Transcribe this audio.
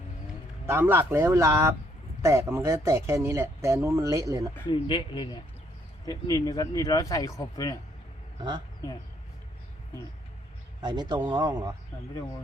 ตามหลักแล้วเวลาแตกมันก็จะแตกแค่นี้แหละ แต่อันนู้นมันเละเลยนะ นี่เละเลยเนี่ย นี่ก็นี่ร้อยใส่ขบไปเนี่ย ฮะ เนี่ย ใส่ไม่ตรงร่องเหรอ มันไม่ต้อง